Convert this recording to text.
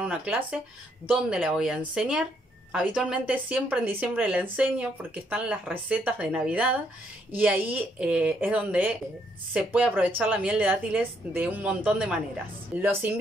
Una clase donde la voy a enseñar. Habitualmente siempre en diciembre la enseño porque están las recetas de Navidad y ahí es donde se puede aprovechar la miel de dátiles de un montón de maneras. Los invito.